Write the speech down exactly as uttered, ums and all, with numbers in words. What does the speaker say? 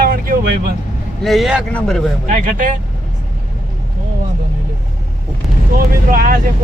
કેવું ભાઈ બંધ? એટલે એક નંબર ભાઈ. કાંઈ ઘટે તો વાંધો નહીં લે. તો મિત્રો, આ છે.